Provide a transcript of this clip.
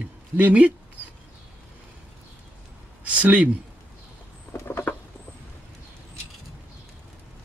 Limit. Slim.